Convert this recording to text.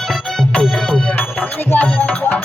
சிரிக்காதடா.